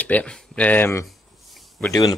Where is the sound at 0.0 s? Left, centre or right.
Centre.